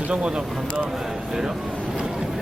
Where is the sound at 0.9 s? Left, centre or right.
Centre.